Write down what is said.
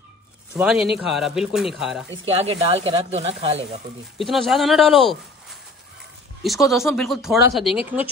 सुबहान ये नहीं खा रहा, बिल्कुल नहीं खा रहा। इसके आगे डाल के रख दो ना, खा लेगा खुद ही। इतना ज्यादा ना डालो इसको दोस्तों, बिल्कुल थोड़ा सा देंगे क्योंकि।